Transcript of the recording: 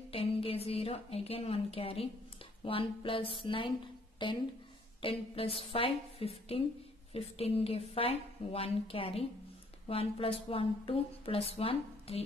10ಗೆ 0, again 1 carry. 1 plus 9 10, 10 plus 5 15, 15ಗೆ 5 1 carry. 1 plus 1 2 plus 1 3.